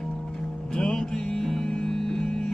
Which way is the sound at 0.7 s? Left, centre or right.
Centre.